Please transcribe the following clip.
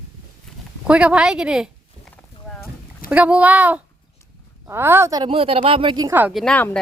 คุยกับไผกินนี่ คุยกับผู้บ่าว อ้าวแต่ละมื้อแต่ละบ้านไม่ได้กินข้าวกินน้ำเลย